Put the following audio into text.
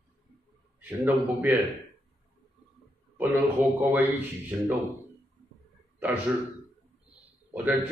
行动不便，不能和各位一起行动，但是我在。